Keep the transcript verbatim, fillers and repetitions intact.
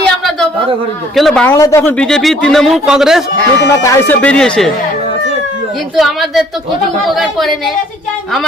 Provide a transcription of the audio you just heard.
আমরা দেবো। কেন বাংলাতে এখন বিজেপি, তৃণমূল কংগ্রেস, নতুন একটা আইএসএফ বেরিয়েছে। কিন্তু আমাদের তো কিছু উপকার করে না।